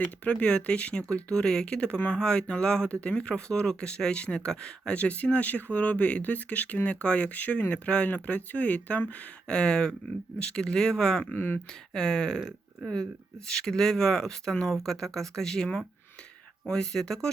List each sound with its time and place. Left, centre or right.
0.3 s speech: centre
11.3 s speech: left
11.9 s speech: centre
13.5 s speech: centre